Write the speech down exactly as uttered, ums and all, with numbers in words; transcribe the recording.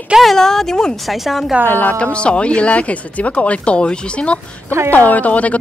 梗係啦，點會唔洗衫㗎？係啦，咁所以咧，其實只不過我哋袋住先咯。咁係啊袋到我哋個。